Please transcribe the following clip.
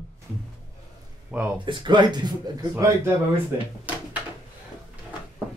Well, It's great, great demo, isn't it?